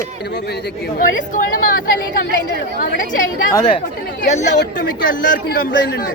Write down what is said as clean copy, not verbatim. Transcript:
ഒരു സ്കൂളിന് മാത്രമല്ലേ കംപ്ലൈന്റ് ഉള്ളൂ. അവിടെ ചെയ്ത ഒട്ടുമിക്ക എല്ലാവർക്കും കംപ്ലൈന്റ് ഉണ്ട്.